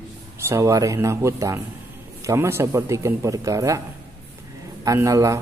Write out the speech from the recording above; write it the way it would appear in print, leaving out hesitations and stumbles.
Sawarehna hutang. Kama sapertikeun perkara analah.